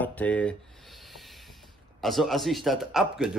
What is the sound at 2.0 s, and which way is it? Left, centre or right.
Speech, centre.